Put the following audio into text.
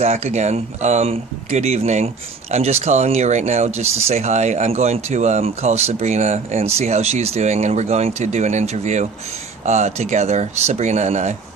Back again. Good evening. I'm just calling you right now just to say hi. I'm going to call Sabrina and see how she's doing, and we're going to do an interview together, Sabrina and I.